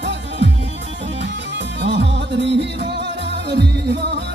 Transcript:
Aha rivara rivara.